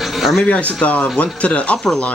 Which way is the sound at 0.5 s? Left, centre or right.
Left.